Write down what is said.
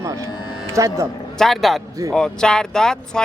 মাস। 4 দাঁত। 4 দাঁত? ও 4 দাঁত, 6।